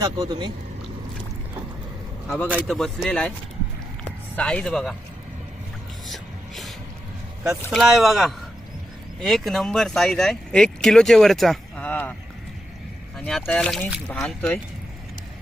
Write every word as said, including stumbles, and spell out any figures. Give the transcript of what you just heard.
दाखवतो मी. हा बघा, इथं बसलेला आहे. साईज बघा कसला आहे बघा, एक नंबर साईज आहे. एक किलोच्या वरचा. हा, आणि आता याला मी बांधतोय.